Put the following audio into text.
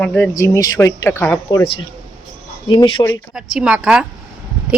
আমাদের জিমির শরীরটা খারাপ করেছে, জিমির শরীর খাচ্ছি মাখা। ঠিক।